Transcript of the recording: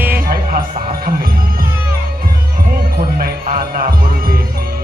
ใช้ภาษาเขมร ผู้คนในอาณาบริเวณนี้